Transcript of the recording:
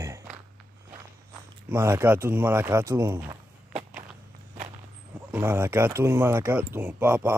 Malacatum, malacatum. Malacatum, malacatum, papa.